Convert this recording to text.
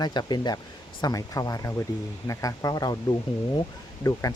น่าจะเป็นแบบสมัยทวารวดีนะคะ เพราะเราดูหูดูการ